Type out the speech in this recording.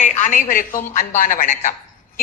அனைவருக்கும் அன்பான வணக்கம்.